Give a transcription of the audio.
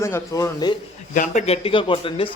విధంగా చూడండి, గంట గట్టిగా కొట్టండి.